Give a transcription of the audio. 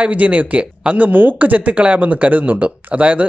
വിജയനെയൊക്കെ അങ്ങ് മൂക്ക് ചെത്തിക്കളയാമെന്ന് കരുതുന്നുണ്ട്. അതായത്